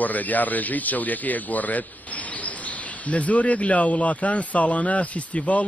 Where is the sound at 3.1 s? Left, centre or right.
Left.